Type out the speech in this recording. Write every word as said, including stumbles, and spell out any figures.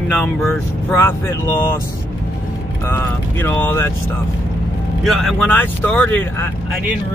Numbers, profit, loss, uh, you know, all that stuff. You know, and when I started, I, I didn't.